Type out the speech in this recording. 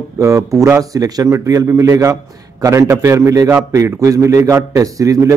पूरा selection material भी मिलेगा, करंट अफेयर मिलेगा, पेड क्विज मिलेगा, टेस्ट सीरीज मिलेगा।